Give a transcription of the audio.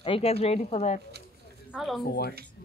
Are you guys ready for that? How long? For what?